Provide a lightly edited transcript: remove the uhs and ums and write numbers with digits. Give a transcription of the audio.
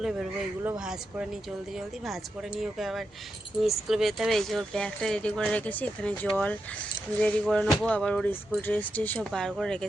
বেরোবো। এগুলো ভাঁজ করে নিই, জলদি জলদি ভাঁজ করে নিয়ে ওকে আবার নিয়ে স্কুলে বেরোতে হবে। এই যে ওর ব্যাগটা রেডি করে রেখেছি, এখানে জল রেডি করে নেবো, আবার ওর স্কুল ড্রেস trace সব বার করে রেখেছি।